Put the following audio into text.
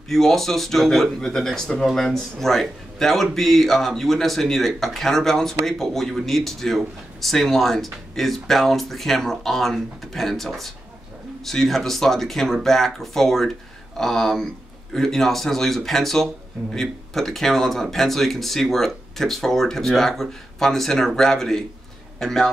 You also still wouldn't... With an external lens. Right. That would be, you wouldn't necessarily need a counterbalance weight, but what you would need to do, same lines, is balance the camera on the pan and tilt. So you'd have to slide the camera back or forward. You know, sometimes I'll use a pencil. If you put the camera lens on a pencil, you can see where it tips forward, tips backward. Find the center of gravity and mount.